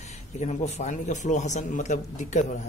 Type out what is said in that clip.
लेकिन हमको पानी का फ्लो हसन मतलब दिक्कत हो रहा है।